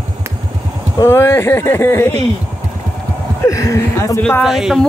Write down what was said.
Uy! Ang Ang sunod sa A. pangit ng.